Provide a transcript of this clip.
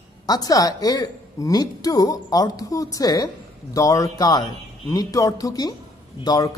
আচ্ছা, এর need to অর্থ হচ্ছে দরকার। নিড টু অর্থ কি? দরকার।